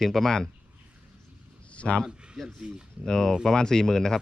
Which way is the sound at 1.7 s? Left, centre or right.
Left.